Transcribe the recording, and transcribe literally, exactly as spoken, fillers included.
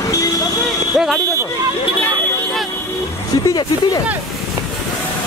ए गाड़ी देखो, क्षितिज है, क्षितिज है।